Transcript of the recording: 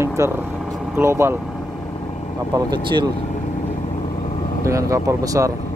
Anchor Global, kapal kecil dengan kapal besar.